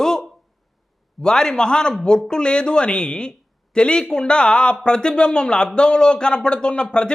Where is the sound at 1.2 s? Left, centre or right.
Centre.